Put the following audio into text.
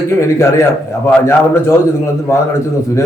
എനിക്കറിയാം. അപ്പൊ ഞാൻ അവരോട് ചോദിച്ചു, നിങ്ങൾ എന്ത് വാതിലടച്ചു? സുരേഷ്.